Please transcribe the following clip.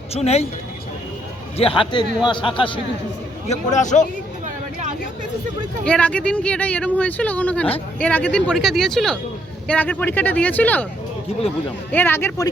কিছু নেই যে হাতে নোয়া শাখা সিঁদুর ইয়ে করে আসো। এর আগের দিন কি এটা এরকম হয়েছিল কোনোখানে? হ্যাঁ? এর আগের দিন পরীক্ষা দিয়েছিল? এর আগের পরীক্ষাটা দিয়েছিল? কি বলে বুঝলাম? এর আগের।